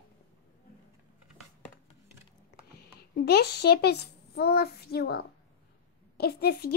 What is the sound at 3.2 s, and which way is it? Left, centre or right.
Speech, left.